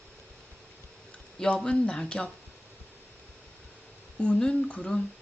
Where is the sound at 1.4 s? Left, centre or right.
Centre.